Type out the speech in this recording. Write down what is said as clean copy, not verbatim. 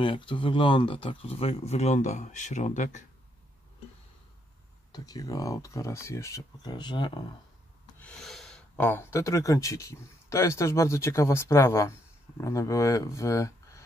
Jak to wygląda? Tak to wygląda środek takiego autka. Raz jeszcze pokażę. O, te trójkąciki. To jest też bardzo ciekawa sprawa. One były w